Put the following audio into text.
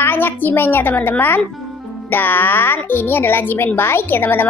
Banyak G-Man-nya teman-teman. Dan ini adalah G-Man baik ya teman-teman.